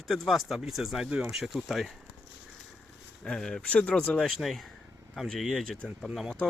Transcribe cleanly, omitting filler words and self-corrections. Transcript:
Te dwa tablice znajdują się tutaj przy drodze leśnej, tam gdzie jedzie ten pan na motorze.